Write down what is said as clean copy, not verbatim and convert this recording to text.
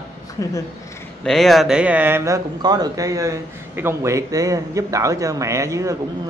Để em đó cũng có được cái công việc để giúp đỡ cho mẹ với cũng.